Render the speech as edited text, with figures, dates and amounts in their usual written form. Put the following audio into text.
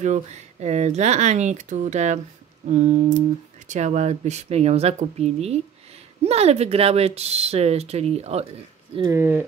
Dla Ani, która chciała, byśmy ją zakupili. No ale wygrały trzy, czyli.